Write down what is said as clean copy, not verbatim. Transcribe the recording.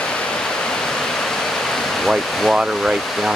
White water right down.